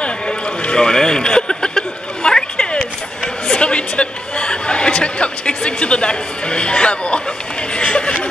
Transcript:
Going in. Marcus! So we took cup tasting to the next level.